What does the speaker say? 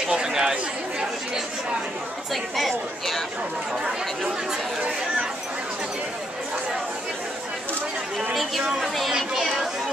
Open, guys. It's like this. Yeah. Thank you for coming. Thank you.